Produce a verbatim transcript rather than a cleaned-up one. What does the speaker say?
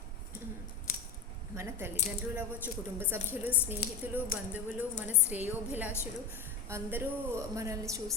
మన తల్లిదండ్రులు అవ్వచ్చు, కుటుంబ సభ్యులు, స్నేహితులు, బంధువులు, మన శ్రేయోభిలాషులు అందరూ మనల్ని చూసి.